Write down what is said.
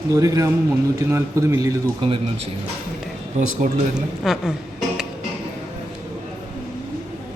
ഇത് 1 ഗ്രാം 340 മില്ലിയിൽ തൂക്കം വരുന്ന ഒരു ചെയിനാണ്, റോസ് ഗോൾഡിൽ വരുന്ന. ആ ആ.